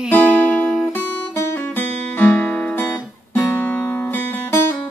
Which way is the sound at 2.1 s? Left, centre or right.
Left.